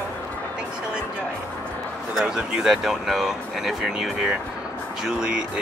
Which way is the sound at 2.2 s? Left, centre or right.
Centre.